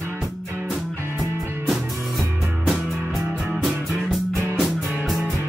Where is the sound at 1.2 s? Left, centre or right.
Centre.